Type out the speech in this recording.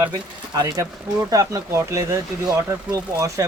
পারবেন। আর এটা পুরোটা আপনার কট লেদার তৈরি, ওয়াটারপ্রুফ, ওয়াশেবল।